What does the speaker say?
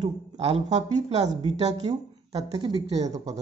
Alpha P plus beta Q, তার থেকে বিক্রিয়াজাত পদার্থ।